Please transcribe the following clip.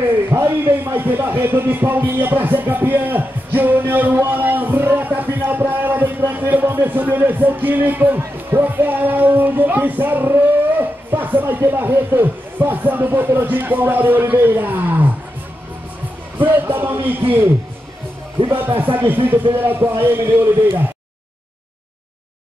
Aí vem Maite Barreto de Paulinha para ser campeã. Júnior One, reta final para ela, bem tranquilo, vamos ver, subiu, desceu, Tilico, Araújo, Pissarro, passa Maite Barreto, passando o Votorantim com o Lauro Oliveira. Brenda Monique, e vai passar Distrito Federal com a Emily Oliveira.